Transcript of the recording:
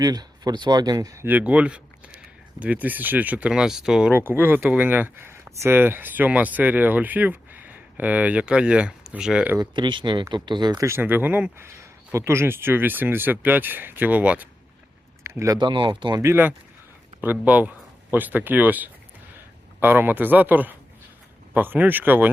Volkswagen e-Golf 2014 року виготовлення. Це сьома серія гольфів, яка є вже електричною, тобто з електричним двигуном потужністю 85 кВт. Для даного автомобіля придбав ось такий ось ароматизатор, пахнючка, вонючка.